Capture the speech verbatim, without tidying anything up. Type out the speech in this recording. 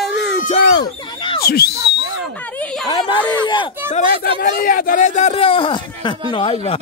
Bicho! ¡Amarilla! ¡Amarilla! ¡Tarjeta amarilla! ¡Tarjeta roja! No, ahí va.